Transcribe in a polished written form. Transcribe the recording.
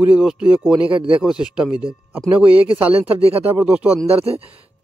पूरे दोस्तों ये कोने का देखो सिस्टम, इधर अपने को एक ही साइलेंसर देखा था, पर दोस्तों अंदर से।